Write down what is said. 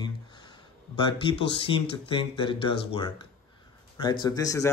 But people seem to think that it does work, right? So this is